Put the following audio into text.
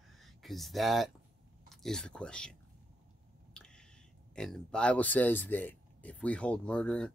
Because that is the question. And the Bible says that if we hold murder